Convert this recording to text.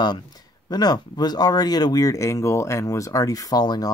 But no, was already at a weird angle and was already falling off.